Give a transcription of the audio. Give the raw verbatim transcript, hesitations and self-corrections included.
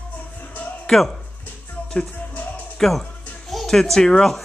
Go. Toot- go. Tootsie Roll.